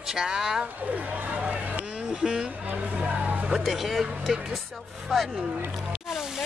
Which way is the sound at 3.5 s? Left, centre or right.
Centre.